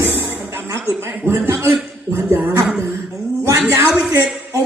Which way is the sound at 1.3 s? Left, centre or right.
Right.